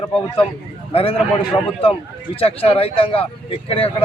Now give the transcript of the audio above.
ప్రభుత్వం, నరేంద్ర మోడీ ప్రభుత్వం విచక్షణ రహితంగా ఎక్కడెక్కడ.